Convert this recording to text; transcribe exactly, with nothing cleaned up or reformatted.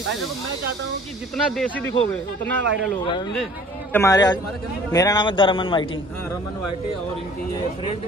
भाई देखो, मैं चाहता हूँ कि जितना देसी दिखोगे उतना वायरल होगा, समझे? हमारे आज मेरा नाम है दरमन वाइटी। हाँ, रमन वाइटी और इनकी ये फ्रेंड।